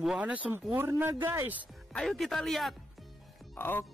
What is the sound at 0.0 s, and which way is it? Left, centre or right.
Speech, centre.